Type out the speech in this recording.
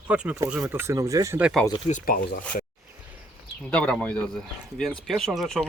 Chodźmy, położymy to, synu, gdzieś. Daj pauzę, tu jest pauza. Dobra, moi drodzy, więc pierwszą rzeczą,